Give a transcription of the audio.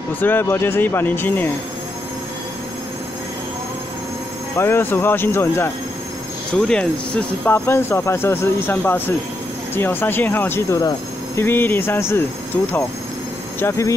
我是瑞博，这是107年8月25号新左营站，15点48分，所拍摄是138次，经由三线汉七组的 PP1034 竹头加 PP。